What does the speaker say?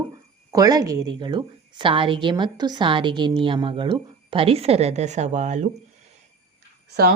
ಕೊಳಗೇರಿಗಳು, ಸಾರಿಗೆ ಮತ್ತು ಸಾರಿಗೆ ನಿಯಮಗಳು, ಪರಿಸರದ ಸವಾಲು.